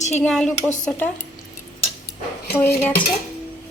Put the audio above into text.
ঝিঙা আলু পোস্তটা হয়ে গেছে।